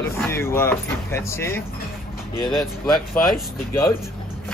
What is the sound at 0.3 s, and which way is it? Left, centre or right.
Speech, centre.